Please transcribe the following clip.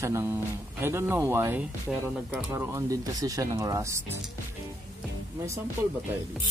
Siya ng, I don't know why, pero nagkakaroon din kasi siya ng rust. May sample ba tayo dito?